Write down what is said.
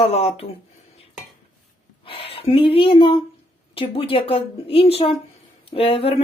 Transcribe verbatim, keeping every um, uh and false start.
Салату. Мівіна чи будь-яка інша.